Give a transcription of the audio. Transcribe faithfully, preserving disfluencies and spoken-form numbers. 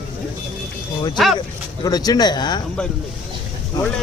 వచ్చి ఇక్కడ వచ్చిండే.